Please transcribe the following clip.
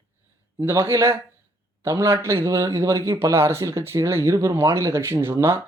இந்த வகையில் தமிழ்நாட்டில் இதுவரைக்கும் பல அரசியல் கட்சிகளை இருபெரும் மாநில கட்சின்னு சொன்னால்.